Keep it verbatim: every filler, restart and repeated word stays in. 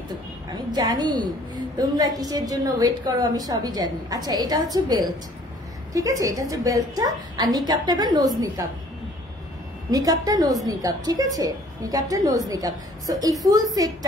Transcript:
তো আমি জানি তোমরা কিসের জন্য ওয়েট করো, আমি সবই জানি। আচ্ছা, এটা হচ্ছে বেল্ট, ঠিক আছে? এটা হচ্ছে বেল্টটা, আর নিকাবটা এবার নোজ নিকাব, নিকাবটা নোজ নিকাব, ঠিক আছে? নিকাবটা নোজ নিকাব। সো এই ফুল সেটটা।